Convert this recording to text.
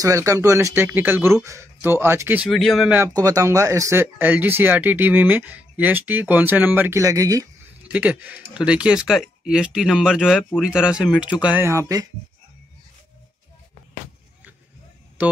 Welcome to NS technical Guru. तो आज की इस वीडियो में मैं आपको बताऊंगा इस LG CRT TV में EST कौन से नंबर की लगेगी। ठीक है, तो देखिए इसका EST number जो है पूरी तरह से मिट चुका है यहाँ पे। तो